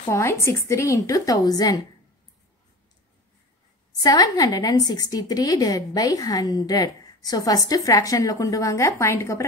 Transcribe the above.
0.63 into 1000. 763 divided by 100. So first ஃப்ராக்ஷனில் கொண்டு வாங்க, பாயிண்ட்டுக்கு அப்புறம்.